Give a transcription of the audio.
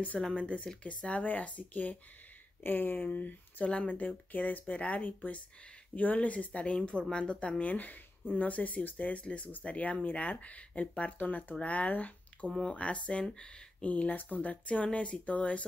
Solamente es el que sabe, así que solamente queda esperar y pues yo les estaré informando también. No sé si a ustedes les gustaría mirar el parto natural, cómo hacen y las contracciones y todo eso.